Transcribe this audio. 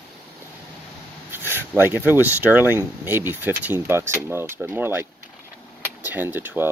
Like if it was sterling, maybe 15 bucks at most, but more like 10 to 12.